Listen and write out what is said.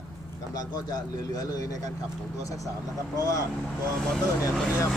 กำลังก็จะเหลือๆเลยในการขับของตัว Z3 นะครับ เพราะว่าตัวมอเตอร์เนี่ยตัวเนี้ย